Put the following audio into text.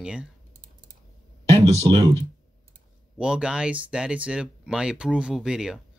And the salute. Well guys, that is it, my approval video.